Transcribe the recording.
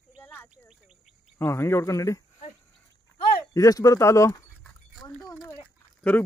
ಹಾಂ, ಹಾಗೆ ಹೊಡ್ಕೊಂಡು ನಡಿ. ಇದೆಷ್ಟು ಬರುತ್ತೆ ಹಾಲು? 1, 1.5. ಕರು.